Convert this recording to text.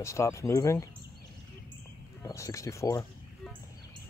It stops moving, about 64.